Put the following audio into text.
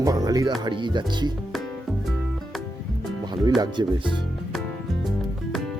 বাঙালিরা হারিয়ে যাচ্ছি, ভালোই লাগছে বেশ।